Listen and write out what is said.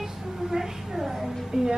Yeah.